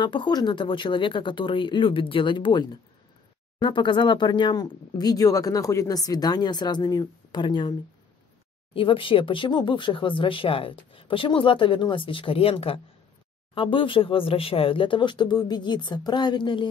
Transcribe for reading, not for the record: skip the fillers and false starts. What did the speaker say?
Она похожа на того человека, который любит делать больно. Она показала парням видео, как она ходит на свидания с разными парнями. И вообще, почему бывших возвращают? Почему Злата вернулась в Вичкаренко? А бывших возвращают для того, чтобы убедиться, правильно ли